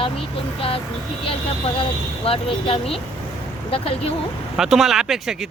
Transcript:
आम्ही तुमच्या CTLच्या पगार वाढवायची आम्ही दखल घेऊ. हा, तुम्हाला अपेक्षा किती?